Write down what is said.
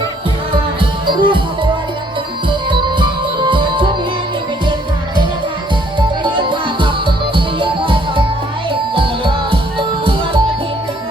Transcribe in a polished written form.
ร่วมขบวนนะคะ ช่วงแรกนี่ไปยืนถ่ายนะคะไปยืนถ่ายต่อไปยืนคอยต่อไป ขบวนกฐินนะคะ